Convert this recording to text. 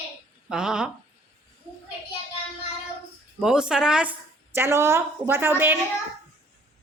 હા. હું ખટિયા ગામમાં રહું છું. બહુ સરસ. ચાલો, ઊભા થાવ બેન.